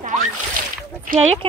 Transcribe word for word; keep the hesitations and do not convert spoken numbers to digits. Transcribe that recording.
Yeah, you can.